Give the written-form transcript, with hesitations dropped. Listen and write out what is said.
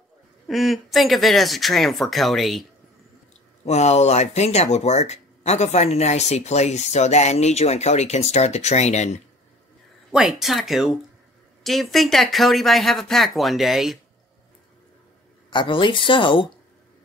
Think of it as a training for Cody. Well, I think that would work. I'll go find an icy place so that Niju and Cody can start the training. Wait, Taku, do you think that Cody might have a pack one day? I believe so.